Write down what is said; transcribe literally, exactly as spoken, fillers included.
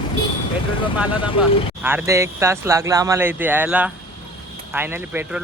Petrol pump आला, थांबा. अर्धे एक तास लागला आम्हाला इथे यायला. Finally petrol.